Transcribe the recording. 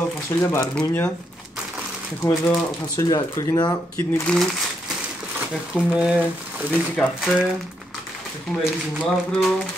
Φασόλια μπαρμπούνια. Έχουμε εδώ φασόλια κόκκινα, kidney beans. Έχουμε ρύζι καφέ. Έχουμε ρύζι μαύρο.